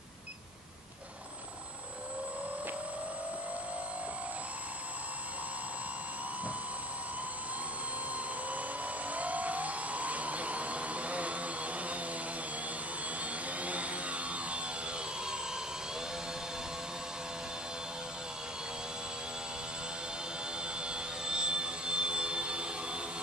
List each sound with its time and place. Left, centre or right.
8.5 s jet engine: right
13.2 s vehicle: right
20.6 s jet engine: right